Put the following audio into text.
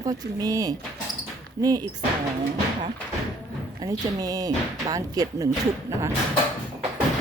ก็จะมี นี่อีกสองนะคะ อันนี้จะมีบานเกล็ดหนึ่งชุดนะคะ